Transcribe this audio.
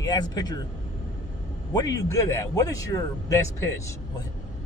You ask a pitcher, what are you good at? What is your best pitch?